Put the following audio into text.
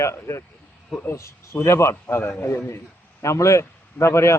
സുലഭമാണ്. നമ്മൾ എന്താ പറയാ.